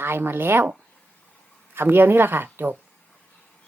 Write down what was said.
ายมาแล้ว คำเดียวนี้แหละค่ะ จบ